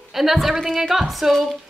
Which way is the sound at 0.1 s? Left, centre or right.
Centre.